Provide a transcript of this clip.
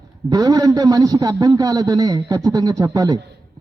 దేవుడంటే మనిషికి అర్థం కాలేదనే ఖచ్చితంగా చెప్పాలి.